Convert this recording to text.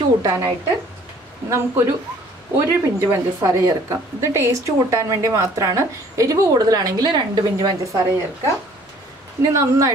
കൂട്ടാനായിട്ട് നമുക്കൊരു പിഞ്ച് പഞ്ചസാര ചേർക്കാം. ഇത് ടേസ്റ്റ് കൂട്ടാൻ വേണ്ടി മാത്രമാണ്. എരിവ് കൂടുതലാണെങ്കിൽ 2 പിഞ്ച് പഞ്ചസാര ചേർക്കാം. ഇനി നന്നായിട്ട്